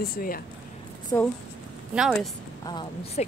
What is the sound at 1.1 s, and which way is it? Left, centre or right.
Speech, centre.